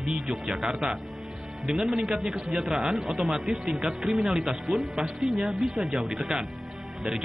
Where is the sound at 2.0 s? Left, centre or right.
Centre.